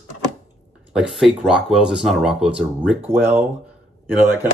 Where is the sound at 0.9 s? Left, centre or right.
Centre.